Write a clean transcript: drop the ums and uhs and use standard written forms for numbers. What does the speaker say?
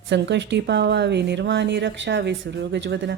Sankashti पावावे Nirvani रक्षावे सुरगजवदना.